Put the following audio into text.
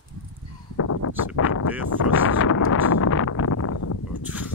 It's a big day of frost tonight. Or